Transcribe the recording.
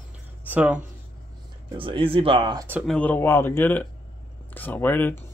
So it was an easy buy. It took me a little while to get it because I waited.